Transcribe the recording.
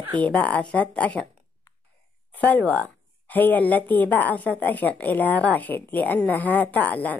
التي بعثت عشق. فلوى هي التي بعثت عشق إلى راشد لأنها تعلم.